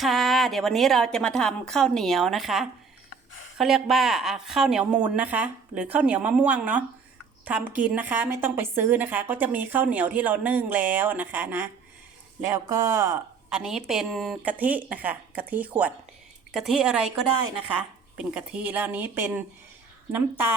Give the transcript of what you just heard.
ค่ะเดี๋ยววันนี้เราจะมาทำข้าวเหนียวนะคะ เขาเรียกว่าข้าวเหนียวมูนนะคะ หรือข้าวเหนียวมะม่วงเนาะ ทำกินนะคะไม่ต้องไปซื้อนะคะ ก็จะมีข้าวเหนียวที่เรานึ่งแล้วนะคะนะ แล้วก็อันนี้เป็นกะทินะคะกะทิขวด กะทิอะไรก็ได้นะคะ เป็นกะทิแล้วนี้เป็น น้ำตา